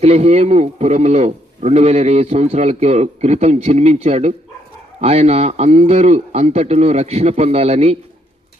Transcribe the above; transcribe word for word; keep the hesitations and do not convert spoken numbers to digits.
బెత్లెహేము పురములో రెండు వేల ఇరవై సంవత్సరాల క్రితం జన్మించాడు. ఆయన అందరూ అంతటను రక్షణ పొందాలని.